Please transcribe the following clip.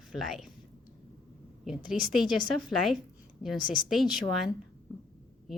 Life. Yung three stages of life, yung si stage 1,